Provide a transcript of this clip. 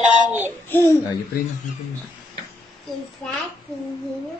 Langit. Ah, you pray na. You pray na.